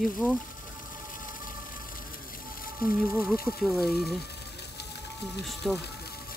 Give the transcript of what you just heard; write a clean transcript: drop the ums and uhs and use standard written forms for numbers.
У него выкупила или что?